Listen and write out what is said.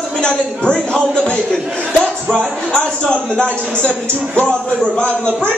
Mean I didn't bring home the bacon. That's right, I starred in the 1972 Broadway revival of Bring